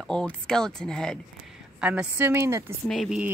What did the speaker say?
Old skeleton head. I'm assuming that this may be